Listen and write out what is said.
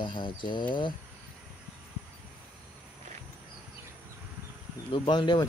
Sahaja. Lubang dia.